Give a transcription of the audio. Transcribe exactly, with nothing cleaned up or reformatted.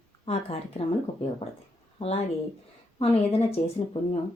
ఆ కార్యక్రమానికి ఉపయోగపడుతుంది. అలాగే మనం ఏదైనా చేసిన పుణ్యం.